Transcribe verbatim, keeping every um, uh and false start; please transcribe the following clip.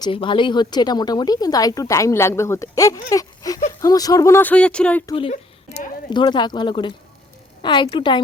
ভালোই হচ্ছে এটা মোটামুটি, কিন্তু আর একটু টাইম লাগবে হতে। এ এ, আমার সর্বনাশ হয়ে যাচ্ছিল আর একটু হলে। ধরে থাক ভালো করে, আর একটু টাইম।